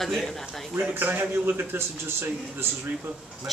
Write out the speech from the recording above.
Again, I think. Reba, can I have you look at this and just say, this is Reba?